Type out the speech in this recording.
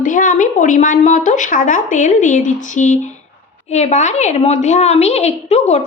আমি পরিমাণ মতো সাদা তেল দিয়ে দিচ্ছি। এবার এর মধ্যে আমি একটু গোটা